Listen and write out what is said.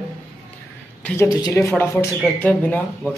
ठीक है, तो चलिए फटाफट से करते हैं बिना वक्त।